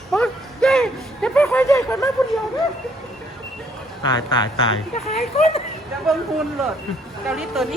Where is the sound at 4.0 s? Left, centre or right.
Centre.